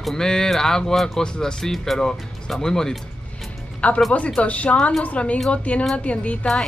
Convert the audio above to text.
Comer, agua, cosas así, pero está muy bonito. A propósito, Sean, nuestro amigo, tiene una tiendita.